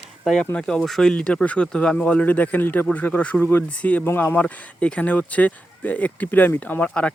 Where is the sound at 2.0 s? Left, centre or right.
Left.